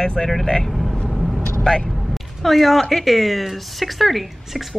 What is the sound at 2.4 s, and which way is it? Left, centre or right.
A woman's voice, centre.